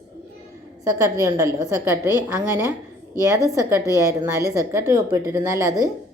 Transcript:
Secretary ഉണ്ടല്ലോ, secretary. അങ്ങനെ ഏത് സെക്രട്ടറി ആയിരുന്നാലും സെക്രട്ടറി ഒപ്പിട്ടിരുന്നാൽ അത്.